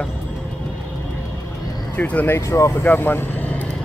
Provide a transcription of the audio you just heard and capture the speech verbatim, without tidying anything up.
Due to the nature of the government.